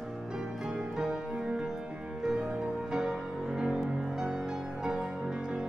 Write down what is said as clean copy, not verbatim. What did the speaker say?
(no speech)